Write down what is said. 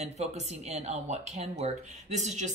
And focusing in on what can work. This is just